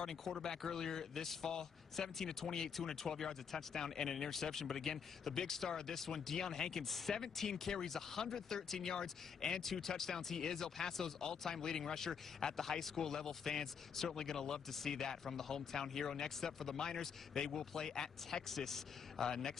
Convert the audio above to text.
Starting quarterback earlier this fall, 17 to 28, 212 yards, a touchdown and an interception. But again, the big star of this one, Deion Hankins, 17 carries, 113 yards and 2 touchdowns. He is El Paso's all-time leading rusher at the high school level. Fans certainly going to love to see that from the hometown hero. Next up for the Miners, they will play at Texas next.